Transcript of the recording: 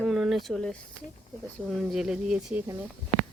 উনুনে চলে এসেছি, এপাশে উনুন জেলে দিয়েছি। এখানে।